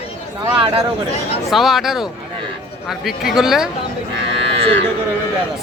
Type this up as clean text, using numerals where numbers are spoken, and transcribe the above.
18 করে। 18.25। আর বিক্রি করলে? 14 করে।